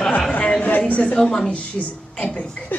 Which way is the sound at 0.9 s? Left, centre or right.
Left.